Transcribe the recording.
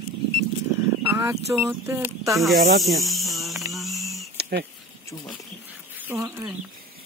Aco tetap Tinggi alatnya. Coba.